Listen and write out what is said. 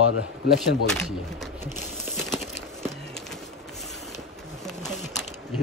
और कलेक्शन बहुत अच्छी है।